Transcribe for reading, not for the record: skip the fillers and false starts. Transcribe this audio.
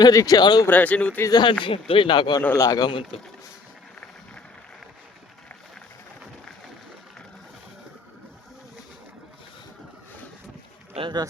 રિક્ષા વાળું બ્રશીને ઉતરી જાય ને ધોઈ નાખવાનો લાગે મને તો.